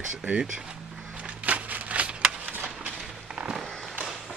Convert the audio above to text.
8.